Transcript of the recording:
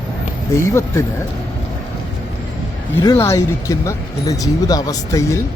ദൈവത്തിന് ഇരുളായിരിക്കുന്ന നിന്റെ ജീവിതാവസ്ഥയിൽ.